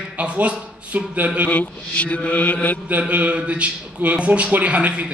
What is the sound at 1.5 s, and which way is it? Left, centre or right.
Mantra, left.